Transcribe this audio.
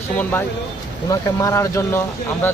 সুমন ভাই, ওনাকে মারার জন্য আমরা।